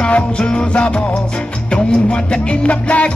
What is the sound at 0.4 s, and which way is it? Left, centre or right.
Music, left.